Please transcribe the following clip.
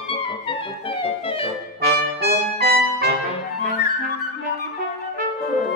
(no speech)